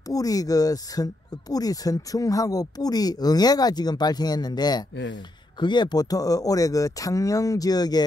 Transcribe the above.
뿌리 선충하고 뿌리 응애가 지금 발생했는데, 예. 그게 보통 올해 그 창녕 지역에